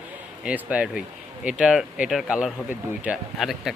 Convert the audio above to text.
Inspired হই। এটার colour হবে দুইটা, আরেকটা।